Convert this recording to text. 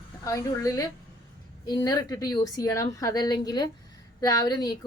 അതിന്റെ ഉള്ളിൽ ഇന്നർ ഇട്ടിട്ട് യൂസ് ചെയ്യണം. അതല്ലെങ്കിൽ രാവിലെ.